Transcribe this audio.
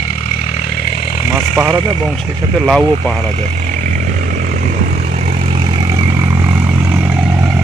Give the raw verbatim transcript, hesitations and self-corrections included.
মাছ পাহারা দেয় এবং সেই সাথে লাউও পাহারা দেয়।